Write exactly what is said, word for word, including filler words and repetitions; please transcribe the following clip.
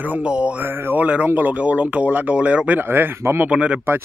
Lerongo, eh, olerongo, lo que bolón, que bola, que bolero. Mira, eh, vamos a poner el parche.